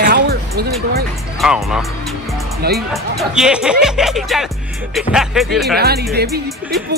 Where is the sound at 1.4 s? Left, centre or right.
Centre.